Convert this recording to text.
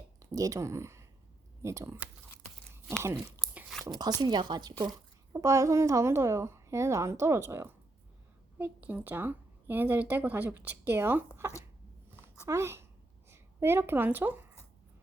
얘 좀, 에헴, 좀 거슬려가지고. 봐요, 손에 다 묻어요. 얘네들 안 떨어져요. 아이, 진짜. 얘네들을 떼고 다시 붙일게요. 아이, 왜 이렇게 많죠?